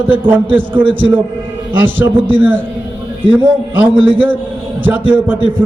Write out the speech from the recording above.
Contest করেছিল আশরাফুদ্দিন ইমু আওয়ামী লীগের, জাতীয় পার্টি।